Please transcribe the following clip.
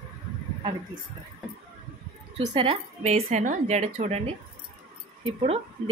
అవి తీసుకురా. చూసారా, వేసాను జడ చూడండి. ఇప్పుడు.